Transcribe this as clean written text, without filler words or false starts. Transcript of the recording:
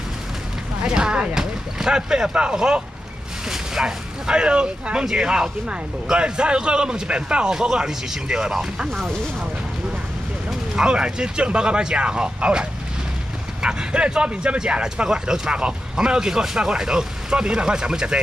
来800块，来，哎喽，问一下吼，过菜过我问一遍，150块，个你是想著的无？啊，嘛有以后的。好来，这酱包较歹食吼，好来。啊，彼个纸片啥物食？来100块来倒100块，后摆我结果100块来倒，纸片100块啥物食这？